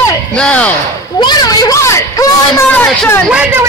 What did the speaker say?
Now. What do we want? Climate action. When do we